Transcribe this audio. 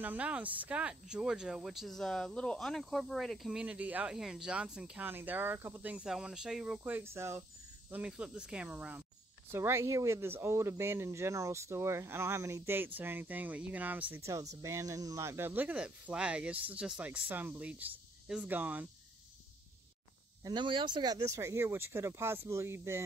And I'm now in Scott, Georgia, which is a little unincorporated community out here in Johnson County. There are a couple things that I want to show you real quick, so let me flip this camera around. So right here we have this old abandoned general store. I don't have any dates or anything, but you can obviously tell it's abandoned and locked up. Look at that flag. It's just like sun bleached. It's gone. And then we also got this right here, which could have possibly been